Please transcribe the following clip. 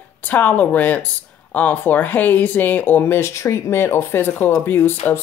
tolerance for hazing or mistreatment or physical abuse of